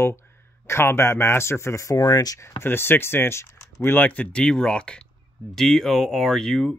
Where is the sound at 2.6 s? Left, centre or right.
Left.